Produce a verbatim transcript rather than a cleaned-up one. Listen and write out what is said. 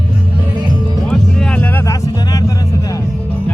Mostly ಅಲ್ಲೆಲ್ಲ ಜಾಸ್ತಿ ಜನ ಇರ್ತಾರೆ ಅನ್ಸುತ್ತೆ.